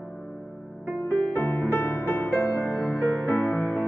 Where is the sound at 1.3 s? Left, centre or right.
Left.